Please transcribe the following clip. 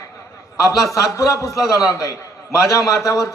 आपला सातपुरा पुसला जाणार नाही. माझ्या माथ्यावर.